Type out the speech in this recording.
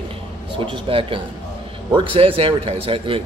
Switches back on. Works as advertised.